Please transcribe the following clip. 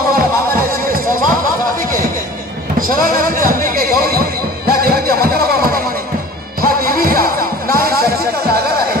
मांगल्ये शिवे सर्वार्थ साधिके शरण्ये अंबिके गौरी या देवीच्या मंत्राप्रमाणे हा देवीचा नारी शक्तीचा जागर आहे.